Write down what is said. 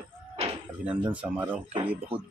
अभिनंदन समारोह के लिए बहुत।